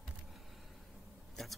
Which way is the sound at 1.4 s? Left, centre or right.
Centre.